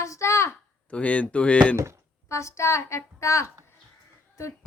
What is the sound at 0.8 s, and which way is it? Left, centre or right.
Speech, left.